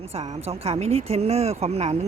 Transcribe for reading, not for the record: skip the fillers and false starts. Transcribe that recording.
3 สองขามินิเทรนเนอร์ความหนา